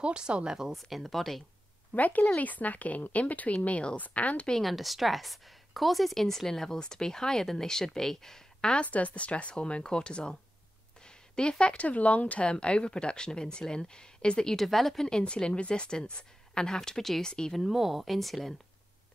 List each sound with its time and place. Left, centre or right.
0.0 s speech: right
0.5 s a woman's voice: centre
0.7 s speech: centre
2.0 s speech: left
4.6 s speech: centre
8.8 s speech: left
14.5 s speech: centre
15.0 s speech: left
17.6 s speech: centre